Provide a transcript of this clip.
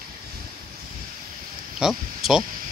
好，走。